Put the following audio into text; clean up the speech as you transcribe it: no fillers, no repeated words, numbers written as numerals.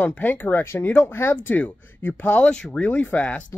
On paint correction, you don't have to. You polish really fast.